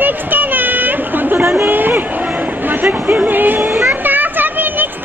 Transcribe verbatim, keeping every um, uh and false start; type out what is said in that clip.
来てね。本当だね。また来てね。また遊びに来て。